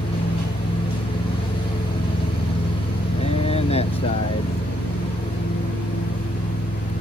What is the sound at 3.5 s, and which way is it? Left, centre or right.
Vehicle, centre.